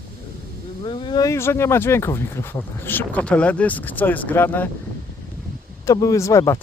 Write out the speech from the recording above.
No i że nie ma dźwięku w mikrofonach. Szybko teledysk, co jest grane. To były złe.